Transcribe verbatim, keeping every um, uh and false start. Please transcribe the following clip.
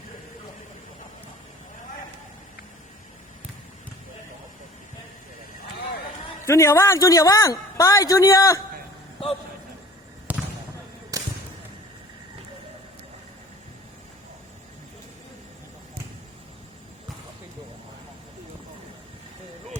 จูเนียร์ว่างจูเนียร์ว่าง ไปจูเนียร์